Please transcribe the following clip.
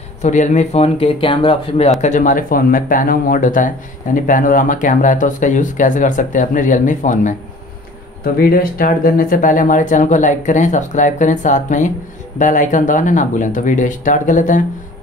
तो Realme phone के camera option में जाकर जो हमारे फ़ोन में पैनो मोड होता है यानी पैनोरामा कैमरा है, तो उसका यूज़ कैसे कर सकते हैं अपने Realme phone में। तो वीडियो स्टार्ट करने से पहले हमारे चैनल को लाइक करें, सब्सक्राइब करें, साथ में ही बेल आइकन दबाना ना भूलें। तो वीडियो स्टार्ट कर लेते हैं।